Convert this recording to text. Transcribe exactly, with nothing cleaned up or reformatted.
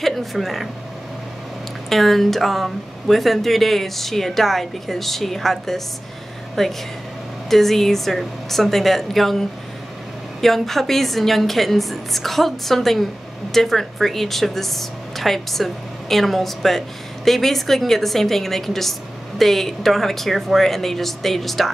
Kitten from there. And um, within three days she had died because she had this like disease or something that young young puppies and young kittens, it's called something different for each of these types of animals, but they basically can get the same thing and they can just, they don't have a cure for it and they just they just die.